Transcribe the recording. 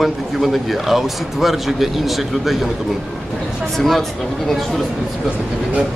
Які в мене є, а усі твердження інших людей я не коментую. 17 година, 435 кабінет.